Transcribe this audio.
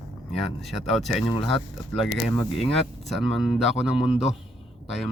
Yan, shout out sa inyong lahat at lagi kayong mag-ingat saan man dako ng mundo. Tayo.